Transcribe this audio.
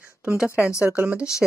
तुमच्या फ्रेंड सर्कलमध्ये शेअर.